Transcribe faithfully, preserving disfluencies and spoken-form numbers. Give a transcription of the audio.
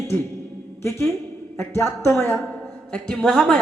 কি কি? একটি আত্মমায়া, একটি মহামায়া।